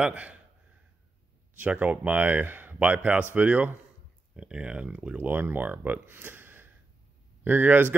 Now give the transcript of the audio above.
Check out my bypass video and you'll learn more. But here you guys go.